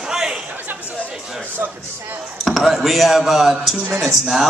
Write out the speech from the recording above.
All right, we have 2 minutes now.